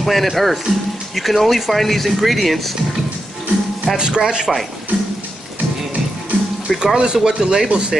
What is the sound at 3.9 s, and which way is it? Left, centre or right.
Speech, right.